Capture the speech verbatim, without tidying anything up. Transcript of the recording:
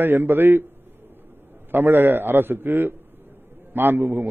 என்பதை தமிழக அரசுக்கு மாண்புமிகு.